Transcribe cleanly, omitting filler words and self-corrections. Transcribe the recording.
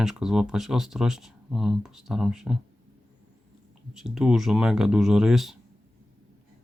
Ciężko złapać ostrość. O, postaram się. Widzicie, dużo, mega dużo rys.